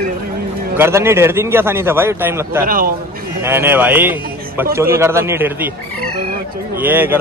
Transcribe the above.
गर्दन नहीं ढेरती इनकी आसानी से भाई, टाइम लगता है। नहीं नहीं भाई, बच्चों की गर्दन नहीं ढेरती ये।